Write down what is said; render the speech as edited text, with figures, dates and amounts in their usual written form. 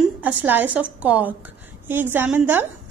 A slice of cork. He examined the